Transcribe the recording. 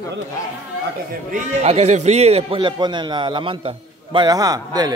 A que se fríe. A que se fríe y después le ponen la manta. Vaya, ajá, dele.